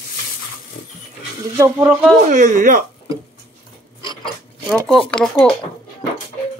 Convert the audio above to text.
Dito, puro ko. Puroko, puroko.